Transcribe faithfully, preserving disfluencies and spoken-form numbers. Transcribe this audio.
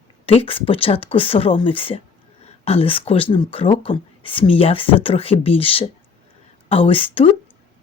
Тик спочатку соромився, але з кожним кроком сміявся трохи більше. А ось тут.